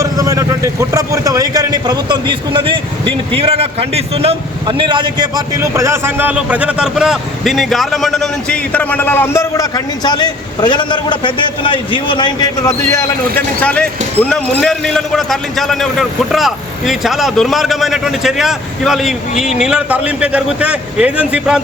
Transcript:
కుట్రపూరిత వైఖరిని ప్రభుత్వం తీసుకున్నది. దీన్ని తీవ్రంగా ఖండిస్తున్నాం. అన్ని రాజకీయ పార్టీలు, ప్రజా సంఘాలు, ప్రజల తరఫున దీన్ని గార్ల మండలం నుంచి ఇతర మండలాలు అందరూ కూడా ఖండించాలి. ప్రజలందరూ కూడా పెద్ద ఎత్తున ఈ జీవో 98 రద్దు చేయాలని ఉద్యమించాలి. ఉన్న మున్నేరు నీళ్లను కూడా తరలించాలనే ఒక కుట్ర, ఇది చాలా దుర్మార్గమైనటువంటి చర్య. ఇవాళ ఈ నీళ్ళ తరలింపే జరిగితే ఏజెన్సీ ప్రాంతం.